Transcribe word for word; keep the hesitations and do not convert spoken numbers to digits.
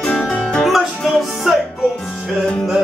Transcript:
mas não sei como se chama.